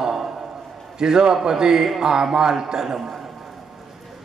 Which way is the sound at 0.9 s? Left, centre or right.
Right.